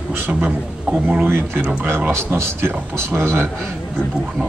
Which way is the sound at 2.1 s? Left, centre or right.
Right.